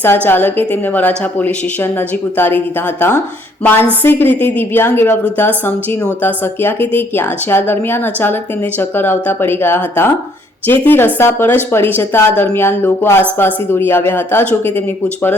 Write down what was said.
ચાલકે તેમને Varachha police station નજીક ઉતારી દીધા હતા. માનસિક રીતે દિવ્યાંગ એવા વૃદ્ધા સમજી નહોતા શક્યા કે તે ક્યાં છે. આ દરમિયાન અચાનક તેમને ચક્કર આવતા પડી ગયા હતા, જેથી રસ્તા પર જ પડી જતા આ દરમિયાન લોકો આસપાસથી દોડી આવ્યા હતા. જોકે તેમની પૂછપરછ.